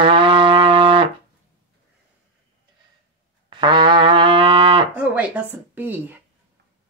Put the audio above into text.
Oh wait, that's a B.